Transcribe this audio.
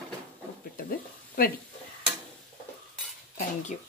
ഉപ്പിട്ടത് ready. Thank you.